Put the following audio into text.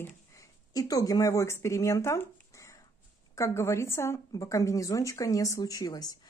Итоги моего эксперимента. Как говорится, комбинезончика не случилось.